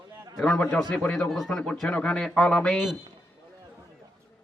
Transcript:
11 নম্বর jersey পরিহিত অবস্থান করছেন ওখানে আলামিন।